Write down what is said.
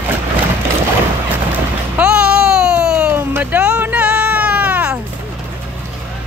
Oh, Madonna!